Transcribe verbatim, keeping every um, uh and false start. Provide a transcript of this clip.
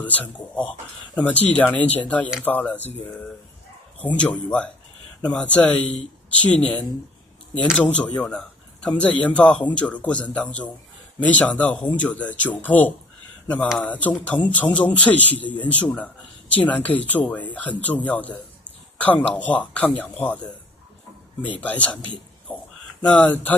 的成果哦。那么继两年前他研发了这个红酒以外，那么在去年年中左右呢，他们在研发红酒的过程当中，没想到红酒的酒粕，那么中从从中萃取的元素呢，竟然可以作为很重要的抗老化、抗氧化的美白产品哦。那他。